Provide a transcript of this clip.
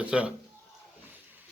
Yeter.